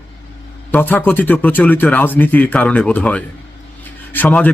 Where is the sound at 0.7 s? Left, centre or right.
Centre.